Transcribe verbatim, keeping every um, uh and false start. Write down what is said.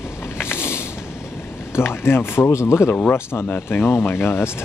God damn, frozen. Look at the rust on that thing. Oh my god, that's